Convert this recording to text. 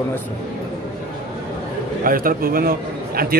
Nuestro. Ahí está, pues bueno, anteriormente.